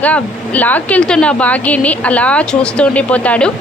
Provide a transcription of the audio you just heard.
లాక్కెళ్తున్న బాగీని అలా చూస్తూ ఉండిపోతాడు.